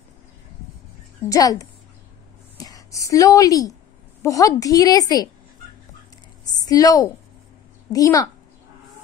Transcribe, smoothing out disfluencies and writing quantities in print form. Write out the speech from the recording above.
जल्द। स्लोली, बहुत धीरे से। स्लो, धीमा।